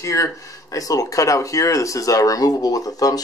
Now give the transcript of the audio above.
Here, nice little cutout here. This is removable with a thumb.